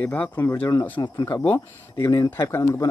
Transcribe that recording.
Eba Chrome browser-o na·song open ka·bo. Dakemna type ka·na man·gipa.